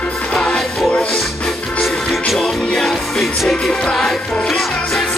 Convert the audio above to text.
By force. So you come, yeah, we take it by force.